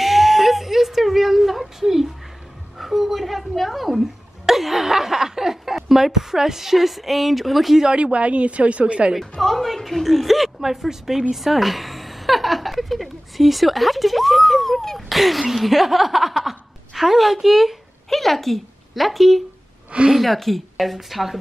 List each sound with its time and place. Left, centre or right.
0.0 s a sound: centre
7.8 s a woman's voice: right
9.4 s a woman's voice: centre